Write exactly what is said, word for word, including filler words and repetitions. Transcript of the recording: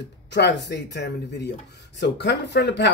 Try to save time in the video. So coming from the power.